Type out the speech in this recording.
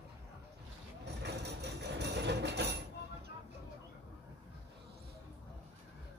(no speech)